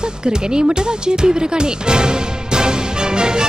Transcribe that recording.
කර ගැනීමට රජය පියවර ගනී.